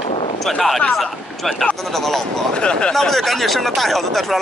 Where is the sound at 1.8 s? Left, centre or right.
Centre.